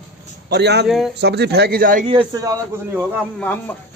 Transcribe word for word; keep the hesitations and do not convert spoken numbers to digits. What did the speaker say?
और यहाँ सब्जी फेंकी जाएगी, इससे ज्यादा कुछ नहीं होगा। हम हम।